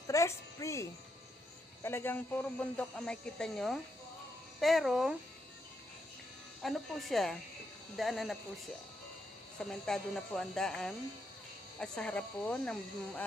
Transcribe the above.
Stress free. Talagang puro bundok ang makikita nyo. Pero, ano po siya? Daanan na po siya. Sementado na po ang daan. At sa harap po ng